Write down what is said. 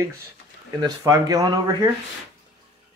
Eggs in this 5-gallon over here.